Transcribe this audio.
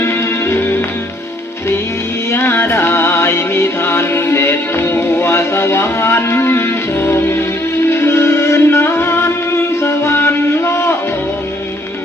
เสียดายมิทันเด็ดบัวสวรรค์ชม คืนนั้นสวรรค์โลก